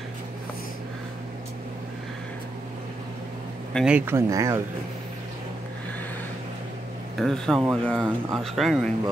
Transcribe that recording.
I need to clean the houses. There's some of the Australian rainbow.